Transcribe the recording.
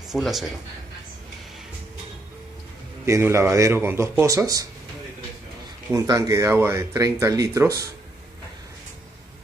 Full acero. Tiene un lavadero con dos pozas, un tanque de agua de 30 litros.